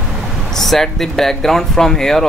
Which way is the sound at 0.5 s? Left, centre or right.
Centre.